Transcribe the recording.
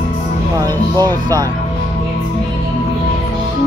Bonus time.